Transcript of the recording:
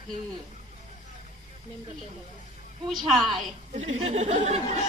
คือ ผู้ชาย